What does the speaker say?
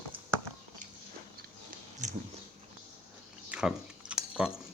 ครับ ก็